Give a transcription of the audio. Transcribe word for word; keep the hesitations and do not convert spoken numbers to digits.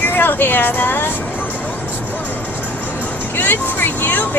Girl, Hannah. Good for you,